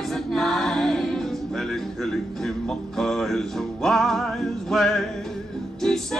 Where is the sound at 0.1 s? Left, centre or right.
Centre.